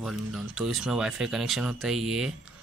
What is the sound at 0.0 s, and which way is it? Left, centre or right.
Speech, centre.